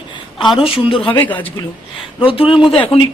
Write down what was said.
আরও সুন্দর হবে গাছগুলো। রোদ্দুরের মধ্যে এখন।